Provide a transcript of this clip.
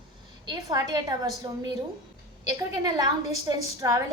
ఈ 48 అవర్స్లో మీరు ఎక్కడికైనా long distance travel.